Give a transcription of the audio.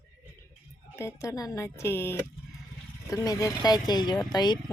Peb tuaj nram no ces tus me taij taij ces yuav tau ib.